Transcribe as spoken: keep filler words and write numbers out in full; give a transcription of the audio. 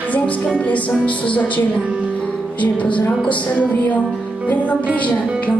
Z zemskim plesom so začele, že po zraku se lovijo, vedno bliže.